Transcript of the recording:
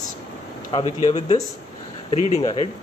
Are we clear with this? Reading ahead.